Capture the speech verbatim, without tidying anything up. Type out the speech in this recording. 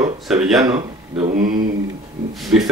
Sevillano, de un